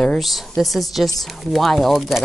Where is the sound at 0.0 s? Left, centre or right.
Centre.